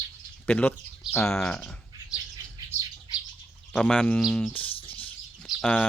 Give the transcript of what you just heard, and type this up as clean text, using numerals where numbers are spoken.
เป็นรถ ประมาณ